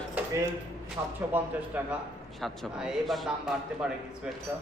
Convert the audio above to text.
Belt 750 টাকা। 750। এবার দাম বাড়তে পারে কিছু একটা।